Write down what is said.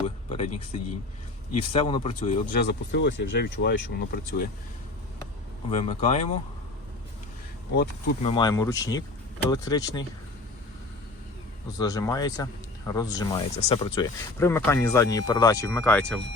Передніх сидінь. І все воно працює. От вже запустилося і вже відчуваю, що воно працює. Вимикаємо. От тут ми маємо ручник електричний. Зажимається, розжимається, все працює. При вмиканні задньої передачі вмикається.